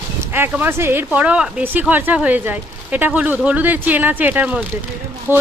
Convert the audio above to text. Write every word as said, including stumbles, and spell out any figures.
এক মাসে এরপরও বেশি খরচা হয়ে যায়। এটা হলুদ, হলুদের চেন আছে এটার মধ্যে।